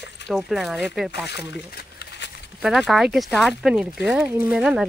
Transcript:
தோப்பில் நிறைய பேர் பார்க்க முடியும். இப்போ தான் காய்க்க ஸ்டார்ட் பண்ணியிருக்கு. இனிமேல் தான் நிறைய.